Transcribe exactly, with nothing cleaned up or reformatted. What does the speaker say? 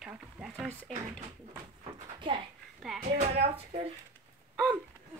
Talking. That's us Aaron talking. Okay. Back. Anyone else good? Um,